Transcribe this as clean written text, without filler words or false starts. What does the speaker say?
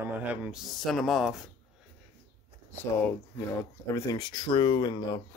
I'm gonna have them send them off so, you know, everything's true and the